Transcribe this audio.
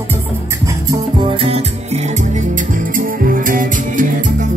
(no speech)